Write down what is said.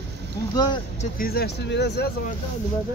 Pulda tezlashtirib berasiz, nimada?